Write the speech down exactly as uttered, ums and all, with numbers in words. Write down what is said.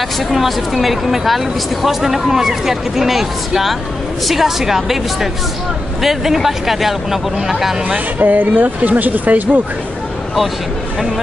Έχουν μαζευτεί μερικοί μεγάλοι, δυστυχώς δεν έχουν μαζευτεί αρκετοί νέοι φυσικά. Σιγά σιγά, baby steps. Δεν, δεν υπάρχει κάτι άλλο που να μπορούμε να κάνουμε. Ε, ενημερώθηκες μέσω του Facebook; Όχι.